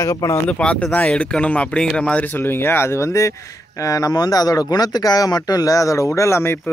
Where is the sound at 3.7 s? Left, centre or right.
Left.